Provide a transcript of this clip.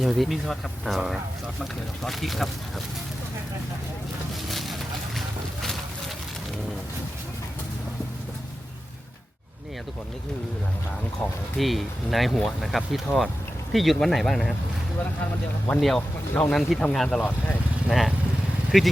ใช่ไหมพี่ มีซอสครับ อ๋อ ซอสมะเขือกับซอสพริกครับ ครับ นี่ครับทุกคนนี่คือหลังร้านของพี่นายหัวนะครับที่ทอดพี่หยุดวันไหนบ้างนะครับ วันอังคารวันเดียวครับ วันเดียวนอกนั้นพี่ทำงานตลอดนะฮะ คือจ